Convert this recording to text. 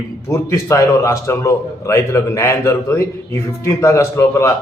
పూర్తి స్థాయిలో రాష్ట్రంలో రైతులకు న్యాయం జరుగుతుంది. ఈ 15th August లోపల.